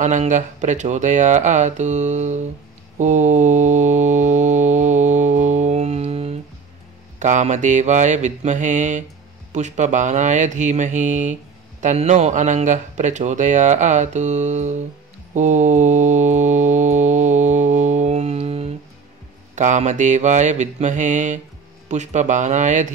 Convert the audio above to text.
अनङ्गः प्रचोदयात्। ॐ कामदेवाय विद्महे पुष्पबाणाय धीमहि तन्नो अनङ्गः प्रचोदयात्। ॐ कामदेवाय विद्महे पुष्पबाणाय।